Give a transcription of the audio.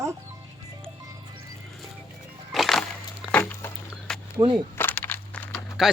कोणी? काय?